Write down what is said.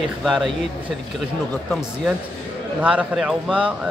Ixḍar-ayi-d bac ad ggeɣ ij n nnubda tameẓyant. Nhar-a xri ɛuma,